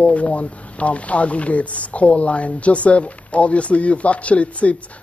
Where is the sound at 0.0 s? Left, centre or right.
Left.